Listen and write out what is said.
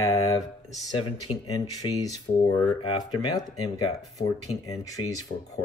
Have 17 entries for Aftermath, and we got 14 entries for Core.